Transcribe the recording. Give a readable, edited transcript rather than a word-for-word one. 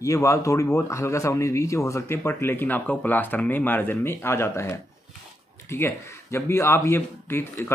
ये वाल थोड़ी बहुत हल्का सा 19-20 हो सकते हैं, बट लेकिन आपका प्लास्टर में मार्जिन में आ जाता है, ठीक है। जब भी आप ये टीथ।